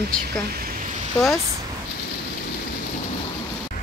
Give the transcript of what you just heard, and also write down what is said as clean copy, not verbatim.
Класс.